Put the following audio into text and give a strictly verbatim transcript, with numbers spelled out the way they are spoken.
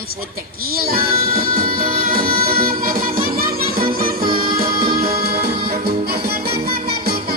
With tequila.